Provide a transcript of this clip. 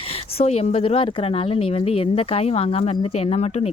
So 80 ரூபா இருக்கிறனால நீ வந்து எந்த காயும் வாங்காமல் இருந்துட்டு என்ன மட்டும் நீ.